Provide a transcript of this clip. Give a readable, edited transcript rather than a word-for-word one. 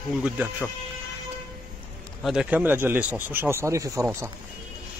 والقدام شوف، هذا كامل أجل l'essence. واش راه صاري في فرنسا.